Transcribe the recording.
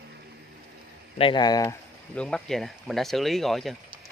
Đây là lương bắt về nè, mình đã xử lý rồi chứ.